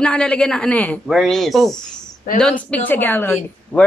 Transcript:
Nakalagay na ano eh. Where is? Oh, don't speak Tagalog.